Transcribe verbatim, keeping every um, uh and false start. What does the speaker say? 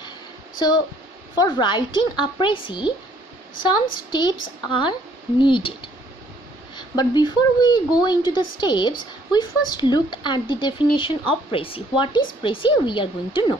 So for writing a précis, some steps are needed. But before we go into the steps, we first look at the definition of précis. What is précis? We are going to know.